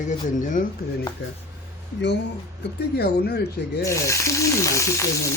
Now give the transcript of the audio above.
되거든요. 그러니까 요 껍데기하고 넣을 적에 수분이 많기 때문에.